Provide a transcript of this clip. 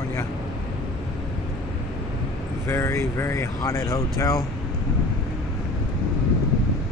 Very, very haunted hotel.